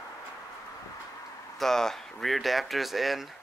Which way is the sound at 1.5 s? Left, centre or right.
Centre.